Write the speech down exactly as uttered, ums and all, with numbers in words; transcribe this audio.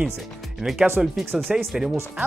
quince. En el caso del Pixel seis tenemos